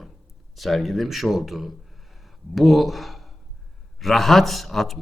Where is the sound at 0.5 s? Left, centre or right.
Centre.